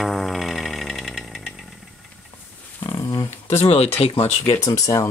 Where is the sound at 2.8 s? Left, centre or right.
Left.